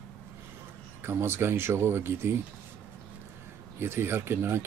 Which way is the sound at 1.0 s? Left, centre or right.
Right.